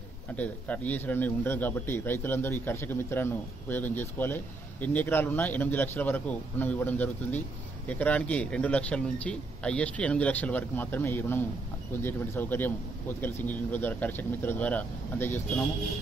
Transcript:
అంటే కట్ చేసడం అనేది ఉండదు కాబట్టి రైతులందరూ ఈ కర్షక మిత్రాన్ని ఉపయోగం చేసుకోవాలి. ఎన్ని ఎకరాలున్నా 8 లక్షల వరకు రుణం ఇవ్వడం జరుగుతుంది. ఎకరానికి 2 లక్షల నుంచి హైయెస్ట్ 8 లక్షల వరకు మాత్రమే ఈ రుణం పొందేటువంటి సౌకర్యం పోతుకల్ సింగిల్ విండో ద్వారా కర్షక మిత్ర ద్వారా అందజేస్తున్నాము.